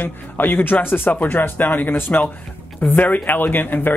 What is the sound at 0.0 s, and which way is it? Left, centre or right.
Speech, left.